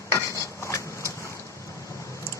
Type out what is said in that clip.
(no speech)